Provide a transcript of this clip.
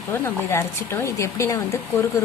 இப்போ நம்ம இதை அரைச்சிட்டோம். இது எப்படின்னா வந்து கொரு.